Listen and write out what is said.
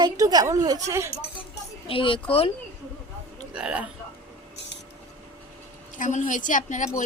একটু কেমন হয়েছে এই দেখুন, দাঁড়া, কেমন হয়েছে আপনারা।